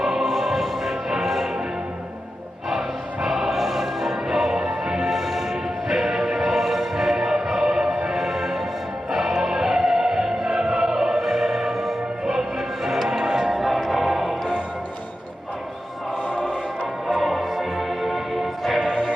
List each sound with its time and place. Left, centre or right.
0.0 s music: centre
3.2 s music: centre
13.5 s music: centre
16.2 s choir: right
17.2 s music: centre
18.9 s music: right